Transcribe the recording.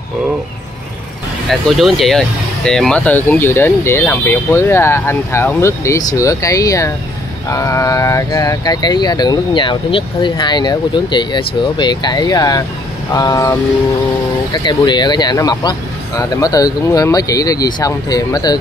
Ừ. Cô chú anh chị ơi, thì Má Tư cũng vừa đến để làm việc với anh thợ ống nước để sửa cái đường nước nhà thứ nhất, thứ hai nữa cô chú anh chị, sửa về cái cây bồ đề ở nhà nó mọc đó. Thì Má Tư cũng mới chỉ ra gì xong thì Má Tư.